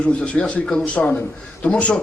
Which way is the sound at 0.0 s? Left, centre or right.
Left.